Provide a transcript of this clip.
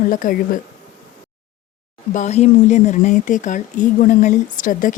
കഴിവ്. ബാഹ്യമൂല്യനിർണ്ണയത്തേക്കാൾ ഈ ഗുണങ്ങളിൽ ശ്രദ്ധ.